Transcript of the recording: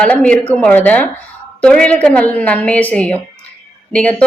பலம் இருக்கும் பொழுது தொழிலுக்கு நல்ல நன்மையை செய்யும். நீங்கள்.